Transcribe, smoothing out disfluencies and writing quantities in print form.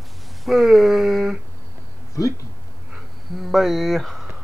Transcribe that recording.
Bye. Bye.